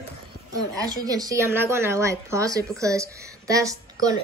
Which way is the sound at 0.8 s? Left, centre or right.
Centre.